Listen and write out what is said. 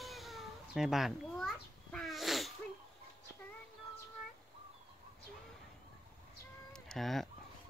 ในบ้าน หา